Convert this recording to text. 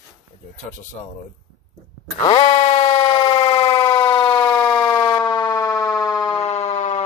Okay, touch the solenoid.